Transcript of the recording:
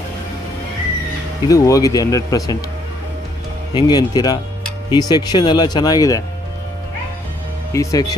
ಇದು ಹೋಗಿದೆ 100%. ಹೆಂಗೆ ಅಂತೀರಾ? ಈ ಸೆಕ್ಷನ್ ಎಲ್ಲ ಚೆನ್ನಾಗಿದೆ, ಈ ಸೆಕ್ಷನ್.